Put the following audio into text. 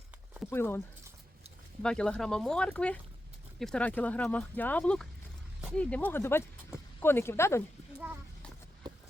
Купила он 2 кілограма моркви, 1,5 кілограма яблук. І йдемо годувати коників, да, донь? Да.